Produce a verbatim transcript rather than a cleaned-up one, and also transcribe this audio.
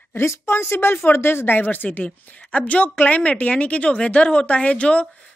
Responsible for this diversity. अब जो climate यानी कि जो वेदर होता है, जो।